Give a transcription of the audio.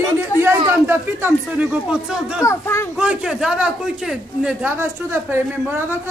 Ја идам да питам со него по цел ден. Кој ќе дава, кој ќе не дава, што да правиме, мора вака.